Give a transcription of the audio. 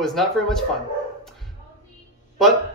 Was not very much fun. But